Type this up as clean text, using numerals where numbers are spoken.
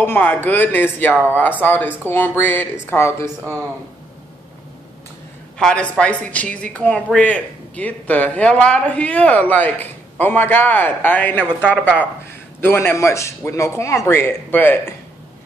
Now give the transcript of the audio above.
Oh my goodness, y'all. I saw this cornbread. It's called this hot and spicy cheesy cornbread. Get the hell out of here. Like, oh my God. I ain't never thought about doing that much with no cornbread. But